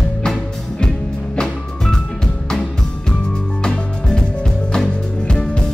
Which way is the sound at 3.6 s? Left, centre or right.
Centre.